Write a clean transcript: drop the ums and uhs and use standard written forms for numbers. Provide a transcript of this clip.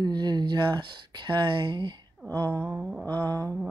Just K O R.